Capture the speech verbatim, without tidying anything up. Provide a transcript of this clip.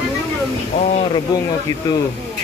Oh, rebung, oh gitu.